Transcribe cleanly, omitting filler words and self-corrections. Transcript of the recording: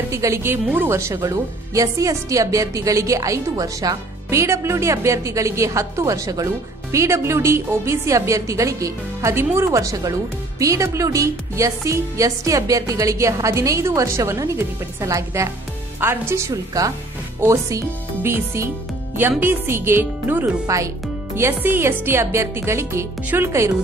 ಅಭ್ಯರ್ಥಿಗಳಿಗೆ 3 ವರ್ಷಗಳು, SC ST ಅಭ್ಯರ್ಥಿಗಳಿಗೆ 5 ವರ್ಷ, ಪಿಡಬ್ಲ್ಯೂಡಿ ಅಭ್ಯರ್ಥಿಗಳಿಗೆ 10 ವರ್ಷಗಳು, ಪಿಡಬ್ಲ್ಯೂಡಿ ಒಬಿಸಿ ಅಭ್ಯರ್ಥಿಗಳಿಗೆ 13 ವರ್ಷಗಳು, PWD SC ST ಅಭ್ಯರ್ಥಿಗಳಿಗೆ 15 ವರ್ಷವನ್ನು ನಿಗದಿಪಡಿಸಲಾಗಿದೆ. ಅರ್ಜಿ ಶುಲ್ಕ ಒಸಿ, ಬಿಸಿ, ಎಂಬಿಸಿಗೆ 100 ರೂಪಾಯಿ, ಎಸ್ಸಿ ಎಸ್ಟಿ ಅಭ್ಯರ್ಥಿಗಳಿಗೆ ಶುಲ್ಕ ಇರುವುದಿಲ್ಲ.